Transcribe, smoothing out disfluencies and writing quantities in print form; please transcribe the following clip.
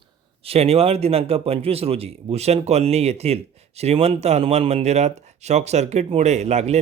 शनिवार दिनांक 25 रोजी भूषण कॉलनी येथील श्रीमंत हनुमान मंदिरात शॉर्ट सर्किटमुळे लागलेल्या.